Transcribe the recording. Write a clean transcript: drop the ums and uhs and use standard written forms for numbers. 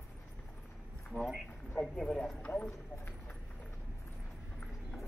Ну, а какие варианты? Давайте смотреть.